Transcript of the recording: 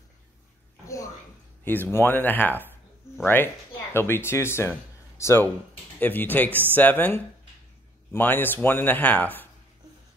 1. He's 1.5, right? Yeah. He'll be 2 soon. So if you take 7 minus 1.5,